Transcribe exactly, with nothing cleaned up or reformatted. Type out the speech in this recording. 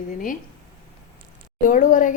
ಇದ್ದೀನಿ. ಏಳುವರೆಗೆ.